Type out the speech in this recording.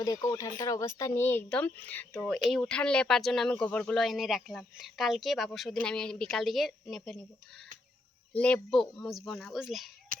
দেখো উঠানটার অবস্থা নিয়ে একদম। তো এই উঠান লেপার জন্য আমি গোবরগুলো এনে রাখলাম, কালকে বা পরশু দিন আমি বিকাল দিকে নেপে নেব, লেপবো, মুছবো না, বুঝলে।